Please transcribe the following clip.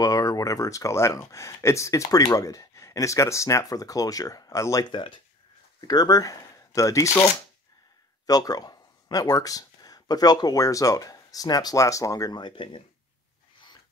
Or whatever it's called. I don't know. It's pretty rugged, and it's got a snap for the closure. I like that. The Gerber, the Diesel, Velcro. That works, but Velcro wears out. Snaps last longer in my opinion.